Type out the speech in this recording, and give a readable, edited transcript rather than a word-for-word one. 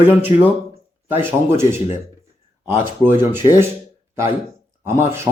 প্রয়োজন ছিল তাই সঙ্গ চেয়েছিলে, আজ প্রয়োজন শেষ, তাই আমার।